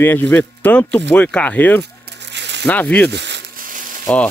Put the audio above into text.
De ver tanto boi carreiro na vida. Ó.